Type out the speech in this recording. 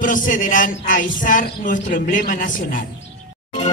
Procederán a izar nuestro emblema nacional.